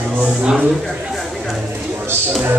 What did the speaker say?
Blue and Marcelo.